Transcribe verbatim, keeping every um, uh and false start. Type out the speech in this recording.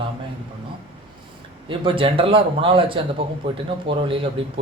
இது பண்ணோம். இப்போ ஜென்ரலாக ரொம்ப நாள் ஆச்சு அந்த பக்கம் போயிட்டுன்னா போகிற வழியில் அப்படியே.